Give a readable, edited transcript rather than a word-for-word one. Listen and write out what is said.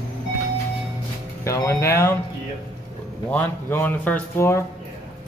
Going down? Yep. One, you going to the first floor? Yeah.